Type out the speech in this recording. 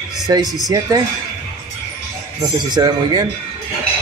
6 y 7. No sé si se ve muy bien.